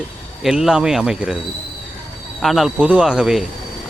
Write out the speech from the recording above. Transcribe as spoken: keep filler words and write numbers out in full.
எல்லாமே அமைகிறது. ஆனால் பொதுவாகவே.